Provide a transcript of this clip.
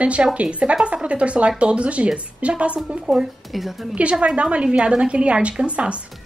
É o quê? Você vai passar protetor solar todos os dias. Já passam com cor. Exatamente. Porque já vai dar uma aliviada naquele ar de cansaço.